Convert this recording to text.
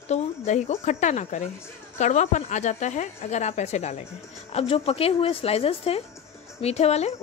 तो दही को खट्टा ना करें, कड़वापन आ जाता है अगर आप ऐसे डालेंगे। अब जो पके हुए स्लाइसेस थे मीठे वाले,